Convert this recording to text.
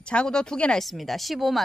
자구도 두 개나 있습니다. 15만.